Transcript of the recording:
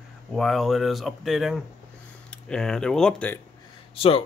while it is updating, and it will update. So